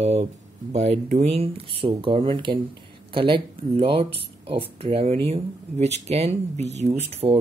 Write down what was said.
By doing so, government can collect lots of revenue which can be used for